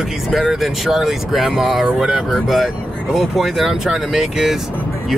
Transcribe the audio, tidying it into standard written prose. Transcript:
Cookies better than Charlie's grandma or whatever, but the whole point that I'm trying to make is you